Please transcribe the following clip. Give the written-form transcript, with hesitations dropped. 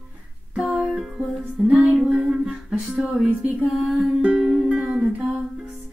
Dark was the night when our stories begun on the docks.